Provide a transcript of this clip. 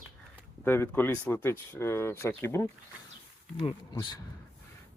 Де від коліс летить всякий бруд. Ну, ось.